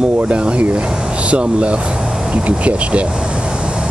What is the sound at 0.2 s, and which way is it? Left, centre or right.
Speech, right.